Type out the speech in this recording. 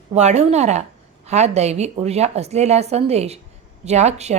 वाढवणारा हा दैवी ऊर्जा असलेला संदेश ज्या क्षणात.